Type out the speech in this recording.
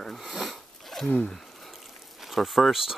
It's our first